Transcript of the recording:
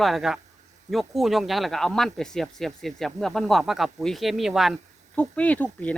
ร้อยแล้วก็ยกคู่ยกหยังแล้วก็เอามันไปเสียบเสียบเสียบเสียบเมื่อมันงอกมากับปุ๋ยเคมีหว่านทุกปีทุกปี.